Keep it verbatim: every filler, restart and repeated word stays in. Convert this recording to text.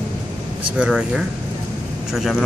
It's better right here. Trigeminal.